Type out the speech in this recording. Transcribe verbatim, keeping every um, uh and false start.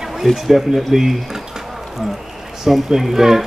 It's definitely uh, something that.